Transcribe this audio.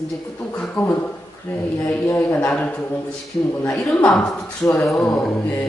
이제 또 가끔은 그래, 이 아이가 나를 더 공부시키는구나 이런 마음도 또 들어요. 예.